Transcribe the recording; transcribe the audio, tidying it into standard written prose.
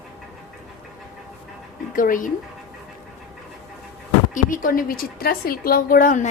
Green. ఇవి కొన్ని విచిత్ర సిల్క్లో కూడా ఉన్నాయి.